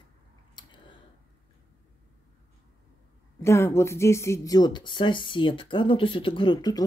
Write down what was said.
Да, вот здесь идет соседка. Ну, то есть, вот я говорю, тут вот.